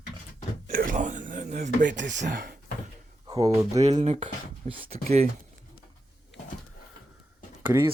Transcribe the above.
Головне не вбитися. Холодильник ось такий. Крісло.